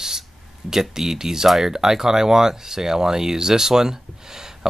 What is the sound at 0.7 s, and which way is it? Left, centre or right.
Speech, centre.